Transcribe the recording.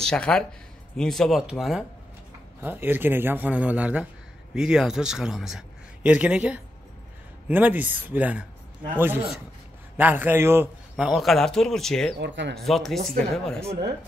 Shahar Yunusobod tumani, ha, Erkin akam xonadonlaridan video obzor chiqaryapmiz. Erkin aka, nima deysiz bularni? O'zingiz. Narxi yo'q. Mana orqalari to'rtburchak. Orqani. Zotli sigirlar borasiz.